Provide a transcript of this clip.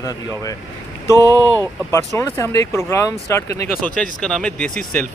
दिया हुआ है। तो बार्सिलोना से हमने एक प्रोग्राम स्टार्ट करने का सोचा है जिसका नाम है देसी सेल्फी।